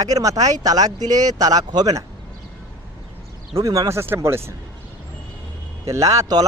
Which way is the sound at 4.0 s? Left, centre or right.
Right.